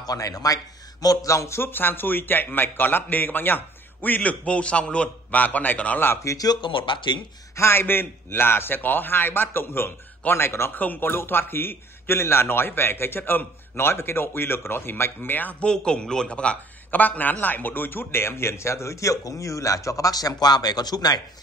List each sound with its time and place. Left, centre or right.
0.0 s speech: left
1.6 s a man's voice: left
6.2 s speech: left
7.5 s a man's voice: left
10.7 s a man's voice: left
15.6 s a man's voice: centre
16.9 s a man's voice: left